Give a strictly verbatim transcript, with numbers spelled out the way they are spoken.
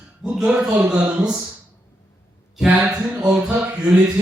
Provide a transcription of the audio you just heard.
Bu dört organımız kentin ortak yönetim.